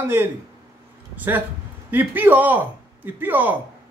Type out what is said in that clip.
nele, certo? E pior.